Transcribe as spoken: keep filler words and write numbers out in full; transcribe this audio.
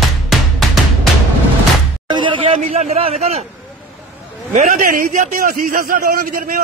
විදියට ගේම් ඉල්ලන්න බෑ මෙතන. මේ රටේ නීතියක් තියෙනවා සීසස්ලාට ඕන විදියට මේවා.